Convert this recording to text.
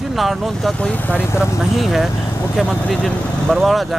नारनौंद का कोई कार्यक्रम नहीं है। मुख्यमंत्री जी बरवाड़ा जा।